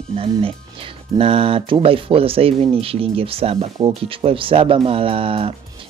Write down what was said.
Na 4, na 2x4 sasa hivi ni shilingi 7,000. Kwa hiyo ukichukua 7,000 mara